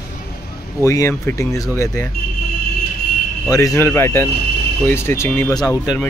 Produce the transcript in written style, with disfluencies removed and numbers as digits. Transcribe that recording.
OEM fitting जिसको कहते हैं, ओरिजिनल पैटर्न, कोई स्टिचिंग नहीं, बस आउटर में।